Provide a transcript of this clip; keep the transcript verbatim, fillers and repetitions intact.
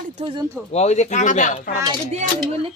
থই জন থো। ওই যে কাটা। হ্যাঁ, এটা দিয়ে।